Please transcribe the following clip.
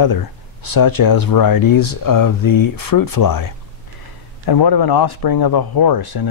Other, such as varieties of the fruit fly? And what of an offspring of a horse and